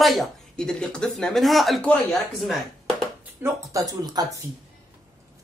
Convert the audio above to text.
إذا اللي قذفنا منها الكرية، ركز معي، نقطة القذف.